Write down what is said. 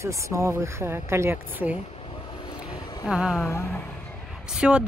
С новых коллекций. Все.